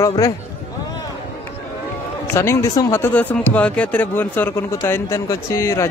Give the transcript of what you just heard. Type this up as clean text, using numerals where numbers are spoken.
Re saning disum hatu disum ko bage kete re Bhubaneswar kon ko tain tan ko chi.